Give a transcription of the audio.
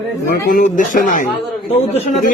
তোমার কোনো উদ্দেশ্য নাই। তো উদ্দেশ্য না।